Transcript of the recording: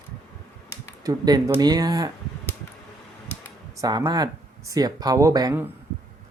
จุดเด่นตัวนี้นะฮะ สามารถเสียบ power bank